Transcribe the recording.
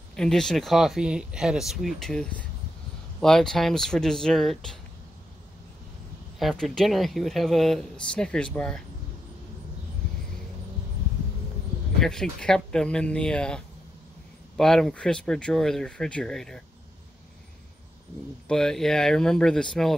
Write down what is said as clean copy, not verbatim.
In addition to coffee, he had a sweet tooth. A lot of times for dessert, after dinner, he would have a Snickers bar. I actually kept them in the bottom crisper drawer of the refrigerator. But yeah, I remember the smell.